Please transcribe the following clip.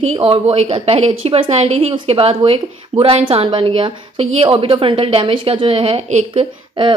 थी और वो एक पहले अच्छी पर्सनैलिटी थी, उसके बाद वो एक बुरा इंसान बन गया। तो ये ऑर्बिटोफ्रंटल डैमेज का जो है एक।